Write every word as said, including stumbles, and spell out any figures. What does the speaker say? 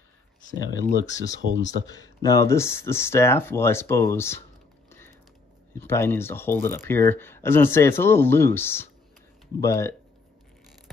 See how it looks just holding stuff. Now this, the staff, well, I suppose it probably needs to hold it up here. I was gonna say it's a little loose, but